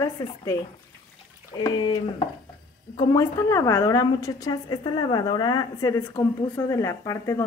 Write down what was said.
Como esta lavadora, muchachas, esta lavadora se descompuso de la parte